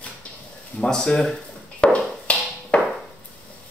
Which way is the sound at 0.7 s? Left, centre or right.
Centre.